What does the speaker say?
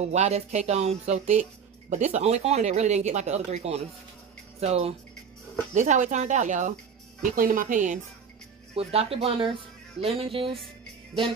Why that's caked on so thick, but this is the only corner that really didn't get like the other three corners. So this is how it turned out, y'all. Me cleaning my pans with Dr. Bronner's lemon juice, vinegar.